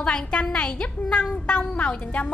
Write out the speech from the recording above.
Vàng chanh này giúp nâng tông màu dành cho.